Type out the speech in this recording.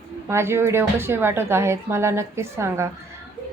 माझे व्हिडिओ कसे वाटत आहेत मला नक्कीच सांगा.